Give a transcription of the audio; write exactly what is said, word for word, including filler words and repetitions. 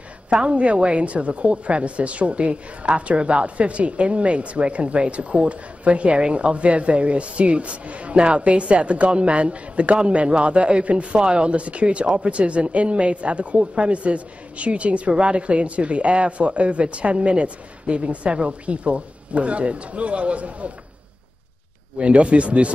Found their way into the court premises shortly after about fifty inmates were conveyed to court for hearing of their various suits. Now, they said the gunman, the gunmen rather, opened fire on the security operatives and inmates at the court premises, shooting sporadically into the air for over ten minutes, leaving several people wounded. No, I wasn't. We're in the office this